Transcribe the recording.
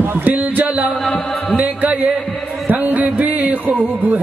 दिल जलाने का ये ढंग भी खूब।